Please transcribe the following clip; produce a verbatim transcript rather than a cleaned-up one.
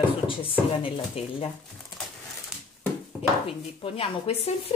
Successiva nella teglia. E quindi poniamo questo in